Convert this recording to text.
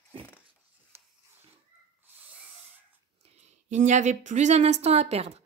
Il n'y avait plus un instant à perdre.